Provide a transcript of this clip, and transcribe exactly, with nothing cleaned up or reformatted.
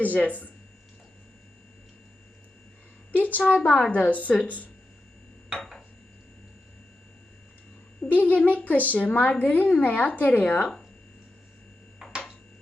Vereceğiz. Bir çay bardağı süt, bir yemek kaşığı margarin veya tereyağı.